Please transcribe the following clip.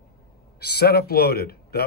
Setup loaded. That